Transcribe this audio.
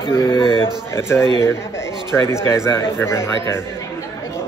Good. I tell you, you should try these guys out if you're ever in Haikou.